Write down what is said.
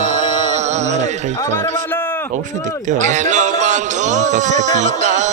আমার একটাই কাজ, অবশ্যই দেখতে পাবে আমার কাজটা কি।